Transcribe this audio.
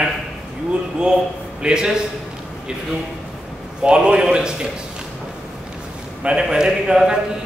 And you will go places if you follow your instincts. मैंने पहले भी कहा था कि।